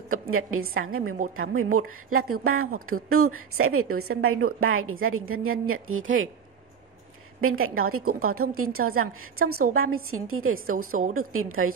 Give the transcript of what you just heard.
Cập nhật đến sáng ngày 11 tháng 11 là thứ ba hoặc thứ tư sẽ về tới sân bay Nội Bài để gia đình thân nhân nhận thi thể. Bên cạnh đó thì cũng có thông tin cho rằng trong số 39 thi thể xấu số được tìm thấy.